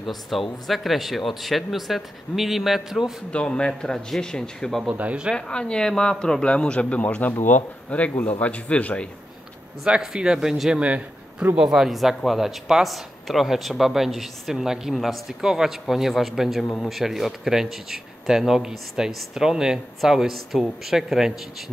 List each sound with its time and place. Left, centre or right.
0.0 s speech: centre
3.3 s a man's voice: centre
4.8 s speech: right
5.3 s a man's voice: centre
9.8 s a man's voice: centre
10.8 s speech: centre
11.5 s a man's voice: centre